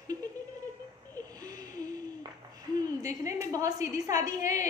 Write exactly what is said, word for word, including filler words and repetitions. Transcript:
देखने में बहुत सीधी सादी है।